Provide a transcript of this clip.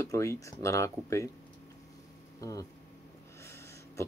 Projít na nákupy.